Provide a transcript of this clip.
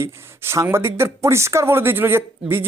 সাংবাদিকদের পরিষ্কার বলে দিয়েছিল যে।